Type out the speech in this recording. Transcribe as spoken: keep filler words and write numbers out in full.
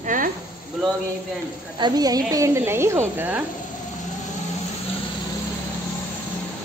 हाँ? ब्लॉग यहीं पे एंड। अभी यहीं पे एंड नहीं होगा।